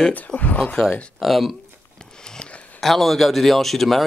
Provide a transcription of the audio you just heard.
Okay. How long ago did he ask you to marry?